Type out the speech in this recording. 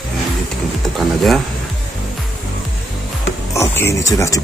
Ini tinggal ditekan aja. Oke, ini sudah cukup.